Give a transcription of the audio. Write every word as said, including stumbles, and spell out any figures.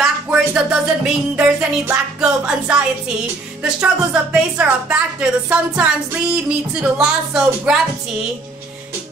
Backwards, that doesn't mean there's any lack of anxiety. The struggles I face are a factor that sometimes lead me to the loss of gravity.